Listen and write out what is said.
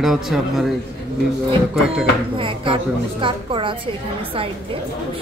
এটা হচ্ছে আপনার কয়েকটা কাটিং করা, হ্যাঁ, কার্পের মধ্যে কাট করা আছে এখানে সাইড দিয়ে। খুব।